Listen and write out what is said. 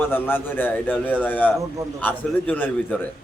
সমাধান না করে এটা লইয়া জায়গা 48 জনের ভিতরে।